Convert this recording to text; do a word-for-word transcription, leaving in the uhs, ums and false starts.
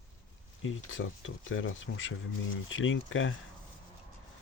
I co tu? Teraz muszę wymienić linkę.